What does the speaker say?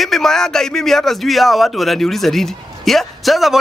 Mimi Mayanga, mimi hata sijui hawa watu wananiuliza nini. Yeah, sasa.